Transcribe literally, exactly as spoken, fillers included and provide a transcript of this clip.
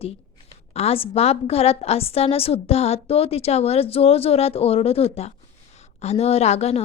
ती. आज बाप घरात असताना सुद्धा तो तिच्यावर जोरजोरात ओरडत होता आणि रागानं.